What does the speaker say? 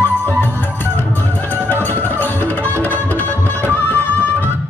(no speech)